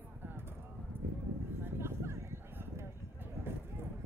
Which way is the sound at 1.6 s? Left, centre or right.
Right.